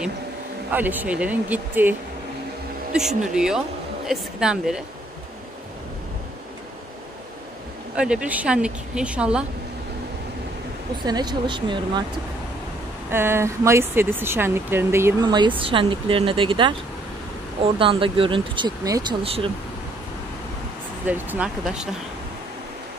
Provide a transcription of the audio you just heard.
Öyle şeylerin gittiği düşünülüyor eskiden beri. Öyle bir şenlik. İnşallah bu sene çalışmıyorum artık. Mayıs 7'si şenliklerinde, 20 Mayıs şenliklerine de gider. Oradan da görüntü çekmeye çalışırım sizler için arkadaşlar.